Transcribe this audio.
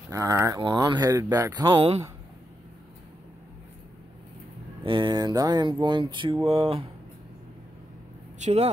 Alright, well, I'm headed back home. And I am going to chill out.